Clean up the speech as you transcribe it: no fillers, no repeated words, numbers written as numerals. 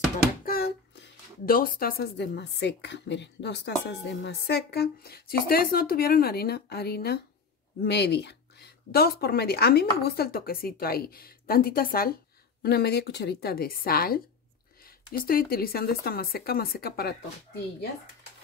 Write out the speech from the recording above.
Para acá, 2 tazas de maseca. Miren, 2 tazas de maseca. Si ustedes no tuvieron harina, harina media. 2 por media. A mí me gusta el toquecito ahí. Tantita sal, una media cucharita de sal. Yo estoy utilizando esta maseca para tortillas.